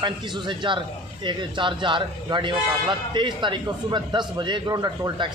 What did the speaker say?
3500 से 4000 गाड़ियों का काफिला 23 तारीख को सुबह 10 बजे घरौंडा टोल टैक्स।